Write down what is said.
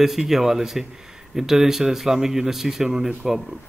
के हवाले से international Islamic university से उन्होंने।